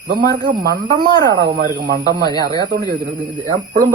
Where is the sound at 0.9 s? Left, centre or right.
Centre.